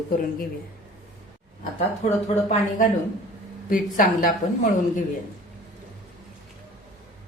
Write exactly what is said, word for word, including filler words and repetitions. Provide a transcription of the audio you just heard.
करून घेऊया. आता थोडं थोडं पाणी घालून पीठ चांगलं आपण मळून घेऊया.